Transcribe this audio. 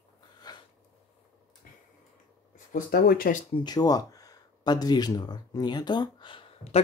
В хвостовой части ничего подвижного нету.